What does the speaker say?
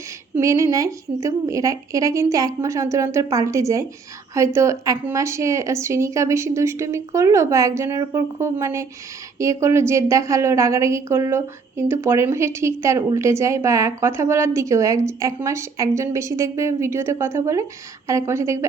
মেনে নেয়, কিন্তু এরা এরা কিন্তু এক মাস অন্তর অন্তর পাল্টে যায়। হয়তো এক মাসে শ্রীনিকা বেশি দুষ্টুমি করলো বা একজনের ওপর খুব মানে ইয়ে করলো, জেদ দেখালো, রাগারাগি করলো, কিন্তু পরের মাসে ঠিক তার উল্টে যায়। বা কথা বলার দিকেও এক মাস একজন বেশি দেখবে ভিডিওতে কথা বলে, আর এক মাসে দেখবে।